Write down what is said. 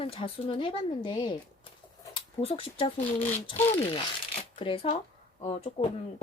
자수는 해봤는데 보석 십자수는 처음이에요. 그래서 조금.